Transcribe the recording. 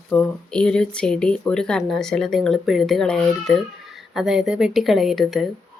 അപ്പോൾ ഈ ഒരു ചെടി ഒരു കാരണവശാലും നിങ്ങൾ പിഴുത് കളയരുത്, അതായത് വെട്ടിക്കളയരുത്.